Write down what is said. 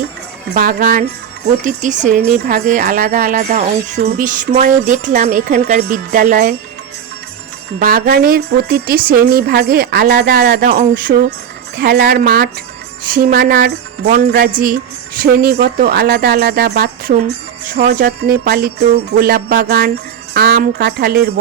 বাগান, প্রতিটি শ্রেণীভাগে আলাদা আলাদা অংশ। বিস্ময়ে দেখলাম এখানকার বিদ্যালয়। বাগানের প্রতিটি শ্রেণীভাগে আলাদা আলাদা অংশ, খেলার মাঠ, সীমানার বনরাজি, শ্রেণীগত আলাদা আলাদা বাথরুম, সযত্নে পালিত গোলাপ বাগান, আম কাঁঠালের।